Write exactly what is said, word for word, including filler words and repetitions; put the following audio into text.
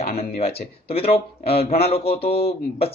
આનંદની વાત છે. તો મિત્રો, ઘણા લોકો તો બસ.